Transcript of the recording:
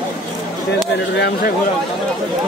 Ramsay ঘোরা।